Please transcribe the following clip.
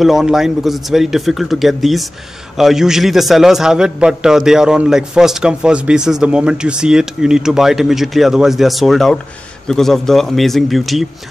Online because it's very difficult to get these. Usually the sellers have it, but they are on like first come first basis. The moment you see it, you need to buy it immediately, otherwise they are sold out because of the amazing beauty.